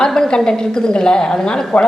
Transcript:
Carbon content இருக்குதுங்கள, அதனால்.